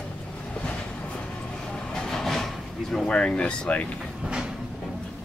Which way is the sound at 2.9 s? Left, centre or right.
Centre.